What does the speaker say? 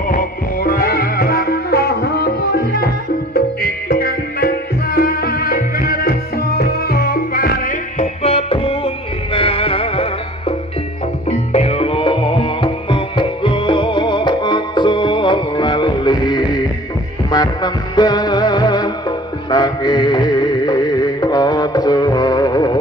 Murah ingkang tansah kersa paring bebungah. Mila monggo aja lali manembah nanging aja.